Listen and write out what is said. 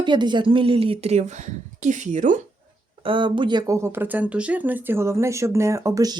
150 мл кефіру будь-якого проценту жирності, головне, щоб не обезжирити.